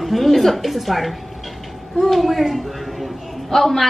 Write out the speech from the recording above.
It's a spider. Oh, where? Oh my.